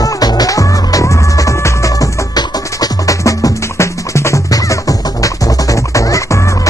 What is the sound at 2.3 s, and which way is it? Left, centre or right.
Music, left.